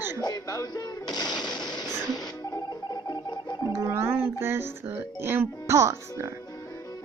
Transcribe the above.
Brown Imposter.